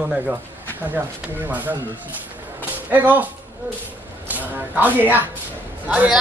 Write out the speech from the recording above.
那个，看一下今天晚上有戏。哎哥，搞嘢啊！搞嘢。